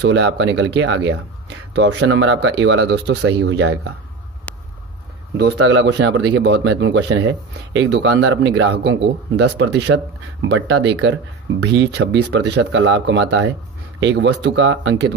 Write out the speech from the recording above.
16 आपका निकल के आ गया। तो ऑप्शन नंबर आपका ए वाला दोस्तों सही हो जाएगा। दोस्तों अगला क्वेश्चन यहाँ पर देखिए, बहुत महत्वपूर्ण क्वेश्चन है। एक दुकानदार अपने ग्राहकों को 10% बट्टा देकर भी 26% का लाभ कमाता है। एक वस्तु का अंकित